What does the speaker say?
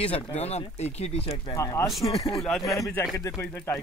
सकते हो ना, एक ही टी शर्ट पहने। हाँ, आज तो कूल। आज मैंने भी जैकेट देखो इधर टाई।